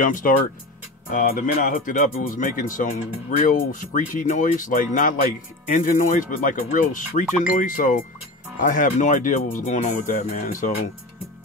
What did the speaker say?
Jump start. The minute I hooked it up, it was making some real screechy noise, like not like engine noise, but like a real screeching noise. So I have no idea what was going on with that, man. So